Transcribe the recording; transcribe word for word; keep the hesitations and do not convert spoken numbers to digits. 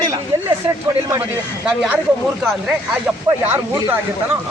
ಎಲ್ಲಿ ಹೆಸರಿಟ್ಕೊಂಡು ಎಲ್ಲಿ ಮಾಡಿದೀವಿ ನಾವು? ಯಾರಿಗೋ ಮೂರ್ಖ ಅಂದ್ರೆ ಆ ಯಪ್ಪ ಯಾರು ಮೂರ್ಖ ಆಗಿರ್ತಾನೋ.